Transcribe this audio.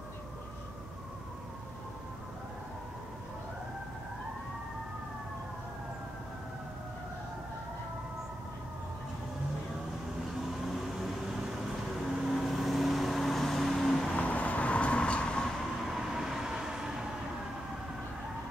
(no speech)